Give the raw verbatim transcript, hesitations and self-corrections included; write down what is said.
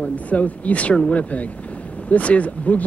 In southeastern Winnipeg. This is Boogie.